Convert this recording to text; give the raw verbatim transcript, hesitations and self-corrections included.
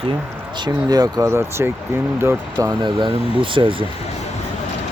Şimdiye kadar çektiğim dört tane benim bu sezon.